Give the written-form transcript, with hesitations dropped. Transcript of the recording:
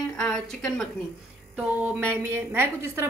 Chicken makhani. तो मैं कुछ इस तरह।